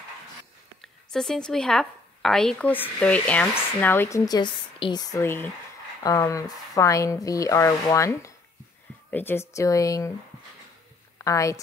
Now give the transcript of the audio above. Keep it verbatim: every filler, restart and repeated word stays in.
So since we have I equals three amps, now we can just easily um, find V R one by just doing I.